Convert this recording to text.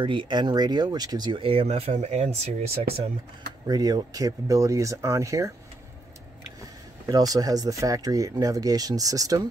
30N radio, which gives you AM, FM, and Sirius XM radio capabilities on here. It also has the factory navigation system.